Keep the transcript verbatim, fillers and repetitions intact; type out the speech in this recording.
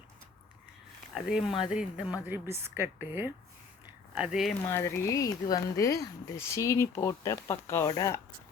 அதே மாதிரி இந்த மாதிரி பிஸ்கட்டு. அதே மாதிரி இது வந்து இந்த சீனி போட்ட பக்கோடா.